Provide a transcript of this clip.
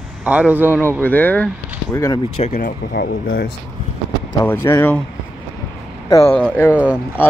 AutoZone over there. We're gonna be checking out for Hot Wheels, guys. Dollar General.